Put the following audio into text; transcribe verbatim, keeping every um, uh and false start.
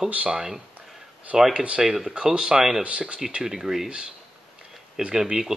Cosine. So I can say that the cosine of sixty-two degrees is going to be equal